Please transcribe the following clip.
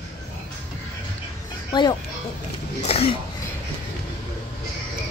Bueno.